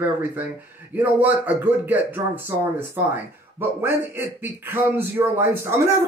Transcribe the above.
Everything. You know what? A good get drunk song is fine. But when it becomes your lifestyle, I'm going to have a